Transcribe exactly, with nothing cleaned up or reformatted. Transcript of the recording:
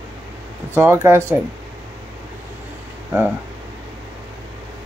That's all I gotta say. Uh.